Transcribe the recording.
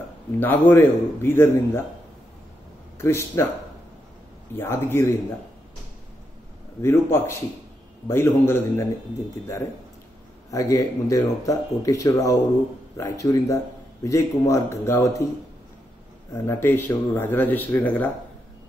ನಾಗೋರೆ ಅವರು ಬೀದರ್ನಿಂದ, ಕೃಷ್ಣ ಯಾದಗಿರಿಯಿಂದ, ವಿರೂಪಾಕ್ಷಿ ಬೈಲಹೊಂಗಲದಿಂದ ನಿಂತಿದ್ದಾರೆ. ಹಾಗೆ ಮುಂದೆ ಹೋಗ್ತಾ ಕೋಟೇಶ್ವರ ರಾವ್ ಅವರು ರಾಯಚೂರಿಂದ, ವಿಜಯ್ ಕುಮಾರ್ ಗಂಗಾವತಿ, ನಟೇಶ್ ಅವರು ರಾಜರಾಜೇಶ್ವರಿ ನಗರ.